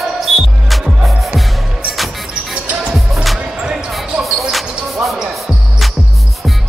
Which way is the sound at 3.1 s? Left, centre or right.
Centre.